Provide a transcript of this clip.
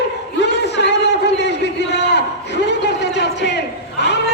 ইউনূস সাহেব এখন দেশ বিক্রি করা শুরু করতে চাচ্ছেন। আমরা।